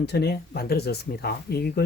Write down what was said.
전에 만들어졌습니다. 이걸